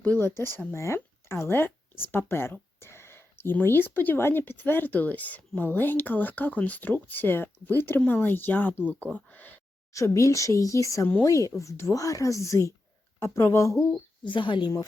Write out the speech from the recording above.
Робила те саме, але з паперу. І мої сподівання підтвердились. Маленька легка конструкція витримала яблуко, що більше її самої в два рази, а про вагу взагалі мовчу.